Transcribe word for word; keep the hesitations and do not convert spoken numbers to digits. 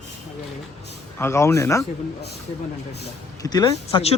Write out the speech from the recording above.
माझ्याकडे. हा गाऊन आहे ना? सेवन सेवन हंड्रेडला. कितीला आहे? सातशे.